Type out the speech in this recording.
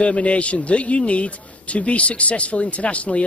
Determination that you need to be successful internationally.